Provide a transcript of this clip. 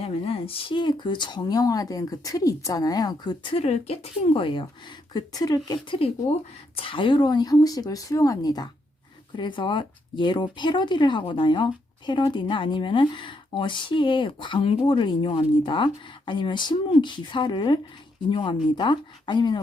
뭐냐면은 시의 그 정형화된 그 틀이 있잖아요. 그 틀을 깨트린 거예요. 그 틀을 깨트리고 자유로운 형식을 수용합니다. 그래서 예로 패러디를 하거나요. 패러디나 아니면은 시의 광고를 인용합니다. 아니면 신문 기사를 인용합니다. 아니면